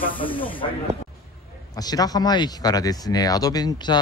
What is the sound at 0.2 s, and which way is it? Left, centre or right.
Speech, left.